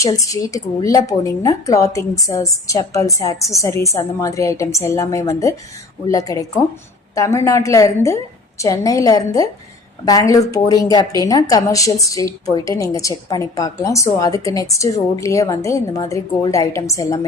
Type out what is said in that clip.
ஸ்ட்ரீட்டுக்கு உள்ளே போனீங்கன்னா கிளாத்திங்ஸஸ், செப்பல்ஸ், ஆக்சசரிஸ் அந்த மாதிரி ஐட்டம்ஸ் எல்லாமே வந்து உள்ளே கிடைக்கும். தமிழ்நாட்டில் இருந்து சென்னையிலேருந்து பெங்களூர் போகிறீங்க அப்படின்னா கமர்ஷியல் ஸ்ட்ரீட் போயிட்டு நீங்கள் செக் பண்ணி பார்க்கலாம். ஸோ அதுக்கு நெக்ஸ்ட்டு ரோட்லேயே வந்து இந்த மாதிரி கோல்டு ஐட்டம்ஸ் எல்லாமே.